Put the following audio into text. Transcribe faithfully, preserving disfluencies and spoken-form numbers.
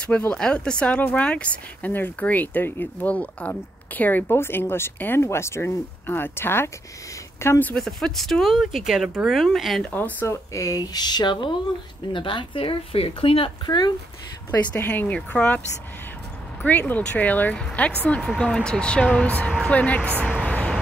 Swivel out the saddle racks, and they're great. They will um, carry both English and Western uh, tack. Comes with a footstool, you get a broom and also a shovel in the back there for your cleanup crew. Place to hang your crops. Great little trailer, excellent for going to shows, clinics.